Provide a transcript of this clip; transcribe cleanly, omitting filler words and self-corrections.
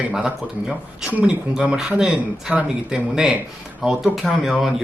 많았거든요. 충분히 공감을 하는 사람이기 때문에 어떻게 하면